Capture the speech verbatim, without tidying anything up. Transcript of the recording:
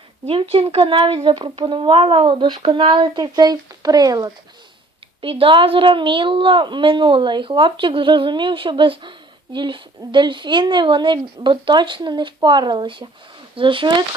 Дівчинка навіть запропонувала удосконалити цей прилад. Підозра Мілло минула, і хлопчик зрозумів, що без дельфіни вони б точно не впоралися. Зашвидко.